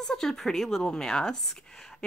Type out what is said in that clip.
Such a pretty little mask.